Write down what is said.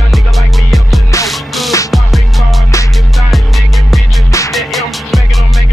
A nigga like me up to no good, popping cars, making styles, digging bitches with that M, smacking on making.